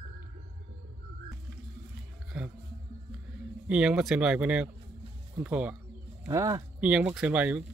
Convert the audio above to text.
ครับ มีหยังมาเซ่นไหว้เพิ่นแหน่คุณพ่อ ฮะ มีหยังมาเซ่นไหว้